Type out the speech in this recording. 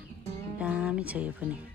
दामी छ यो पनि।